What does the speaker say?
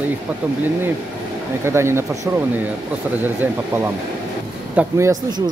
Их потом блины, когда они нафаршированы, просто разрезаем пополам. Так, ну я слышу.